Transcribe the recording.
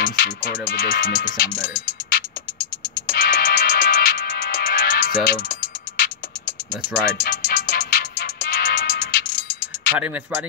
To record over this to make it sound better. So, let's ride. Potting with riding.